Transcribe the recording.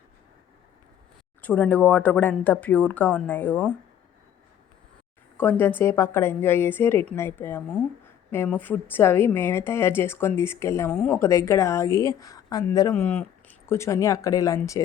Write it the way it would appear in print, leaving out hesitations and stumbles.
చూడండి, వాటర్ కూడా ఎంత ప్యూర్గా ఉన్నాయో. కొంచెం సేపు అక్కడ ఎంజాయ్ చేసి రిటర్న్ అయిపోయాము. మేము ఫుడ్స్ అవి మేమే తయారు చేసుకొని తీసుకెళ్ళాము. ఒక దగ్గర ఆగి అందరము కూర్చొని అక్కడే లంచ్.